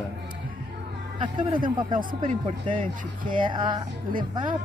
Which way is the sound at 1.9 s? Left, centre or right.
Right.